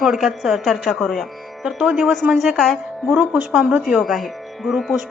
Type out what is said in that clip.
थोडक्यात चर्चा करूया. तर तो दिवस म्हणजे काय, गुरुपुष्पामृत योग आहे.